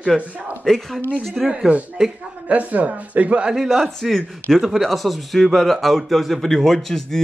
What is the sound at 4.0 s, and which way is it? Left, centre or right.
A man's voice, centre.